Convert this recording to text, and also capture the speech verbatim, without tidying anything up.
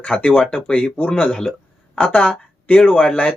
खाते वाटपही पूर्ण झालं. आता तेढ वाढलाय.